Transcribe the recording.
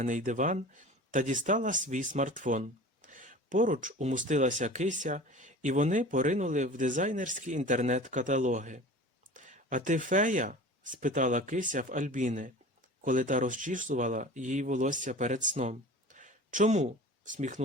Диван та дістала свій смартфон. Поруч умостилася Кися, і вони поринули в дизайнерські інтернет-каталоги. "А ти фея?" – спитала Кися в Альбіни, коли та розчісувала їй волосся перед сном. "Чому?" – всміхнулася.